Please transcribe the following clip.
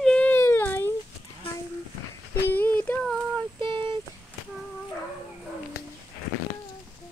The darkness.